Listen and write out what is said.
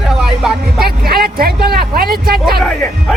બાકી. અરે થઈ તો નાખવાની જ છે.